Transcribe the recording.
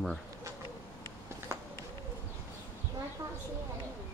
But I can't see it anyway.